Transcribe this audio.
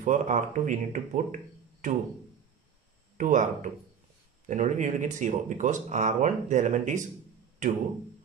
For R2 we need to put 2 R2, then only we will get 0, because R1 the element is 2.